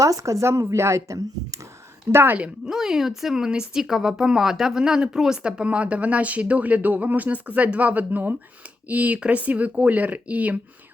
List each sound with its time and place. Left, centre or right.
0.0 s speech: right
2.1 s speech: right
2.6 s speech: centre; by 10.6 s right